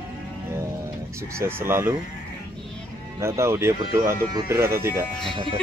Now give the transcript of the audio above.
Ya, sukses selalu. Nggak tahu dia berdoa untuk Bruder atau tidak.